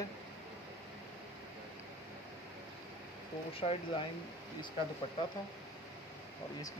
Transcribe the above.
Four side design इसका दुपट्टा था और इसकी।